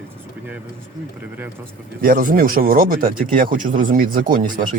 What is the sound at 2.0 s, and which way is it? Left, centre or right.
Speech, right.